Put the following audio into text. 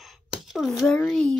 Very.